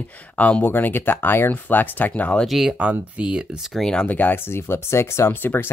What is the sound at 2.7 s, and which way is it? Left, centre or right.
Speech, centre.